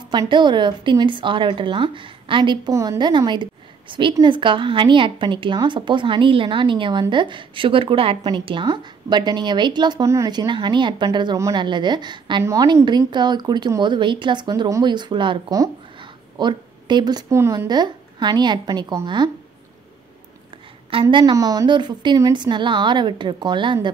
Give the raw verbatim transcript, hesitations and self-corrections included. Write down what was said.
பண்ணிட்டு ஒரு fifteen minutes ஆற விட்டுடலாம். அண்ட் இப்போ வந்து நம்ம இது ஸ்வீட்னஸ்க்காக ஹனி ஆட் பண்ணிக்கலாம். சப்போஸ் ஹனி இல்லைனா நீங்கள் வந்து சுகர் கூட ஆட் பண்ணிக்கலாம். பட் நீங்கள் வெயிட் லாஸ் பண்ணணும்னு நினச்சிங்கன்னா ஹனி ஆட் பண்ணுறது ரொம்ப நல்லது. அண்ட் மார்னிங் ட்ரிங்க்காக குடிக்கும்போது வெயிட் லாஸ்க்கு வந்து ரொம்ப யூஸ்ஃபுல்லாக இருக்கும். ஒரு டேபிள் ஸ்பூன் வந்து ஹனி ஆட் பண்ணிக்கோங்க. அண்ட் then நம்ம வந்து ஒரு ஃபிஃப்டீன் மினிட்ஸ் நல்லா ஆற விட்டுருக்கோம்ல, அந்த.